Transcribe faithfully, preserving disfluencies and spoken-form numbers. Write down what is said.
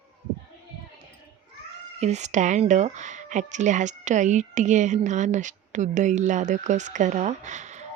ಇದು stand. Actually ಅಷ್ಟು ಹೈಟಿಗೆ ನಾನು ಅಷ್ಟು ಉದ್ದ ಇಲ್ಲ, ಅದಕ್ಕೋಸ್ಕರ.